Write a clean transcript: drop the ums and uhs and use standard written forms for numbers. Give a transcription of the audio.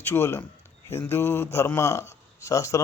నేర్చుకోలేం. హిందూ ధర్మ శాస్త్రం.